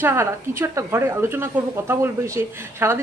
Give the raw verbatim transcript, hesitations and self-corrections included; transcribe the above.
দিশাহারা, কিছু একটা ঘরে আলোচনা করবো, কথা বলবে সে সারাদিন।